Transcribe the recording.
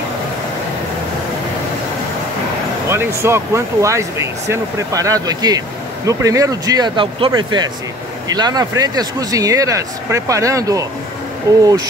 Olhem só quanto Eisbein sendo preparado aqui no primeiro dia da Oktoberfest. E lá na frente as cozinheiras preparando o